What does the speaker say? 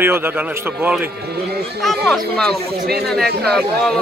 Da ga nešto boli? A možda malo mučnina neka, bolovi.